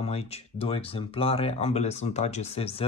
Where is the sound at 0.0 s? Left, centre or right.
Centre.